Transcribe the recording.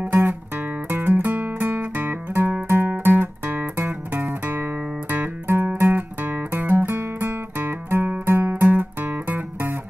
(no speech)